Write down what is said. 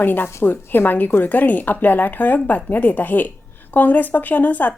आणि नागपूर, हेमांगी कुलकर्णी आपल्याला ठळक बातम्या देत आहे. काँग्रेस पक्षानं 7.